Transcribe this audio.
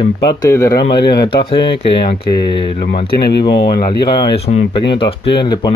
Empate de Real Madrid-Getafe, que aunque lo mantiene vivo en la liga, es un pequeño traspiés, le pone.